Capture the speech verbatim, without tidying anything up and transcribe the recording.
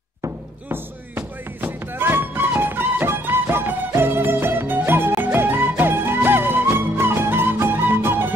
Tusuy pay sitarakuy.